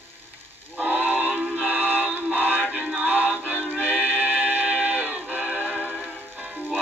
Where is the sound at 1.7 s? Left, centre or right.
Right.